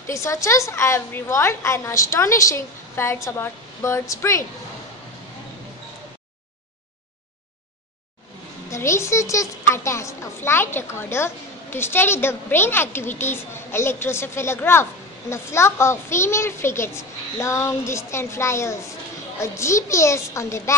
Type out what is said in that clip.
Researchers have revealed an astonishing facts about birds' brain. The researchers attached a flight recorder to study the brain activities electroencephalograph on a flock of female frigates, long-distance flyers. A GPS on their back.